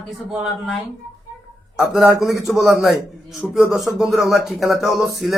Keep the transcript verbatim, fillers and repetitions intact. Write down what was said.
কিছু বলার নাই। আপনার আর কোনো কিছু বলার নাই। সুপ্রিয় দর্শক বন্ধুরা, ওনার ঠিকানাটা হলো সিলেট।